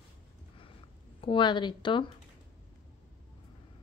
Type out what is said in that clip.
Cuadrito.